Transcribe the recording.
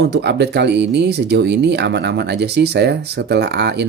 Untuk update kali ini sejauh ini aman-aman aja sih saya setelah